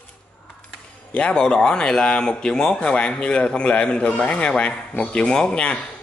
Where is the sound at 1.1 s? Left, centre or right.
Left.